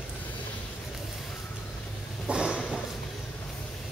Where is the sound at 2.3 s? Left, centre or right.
Right.